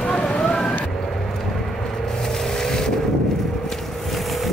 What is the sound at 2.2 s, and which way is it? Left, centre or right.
Boat, centre.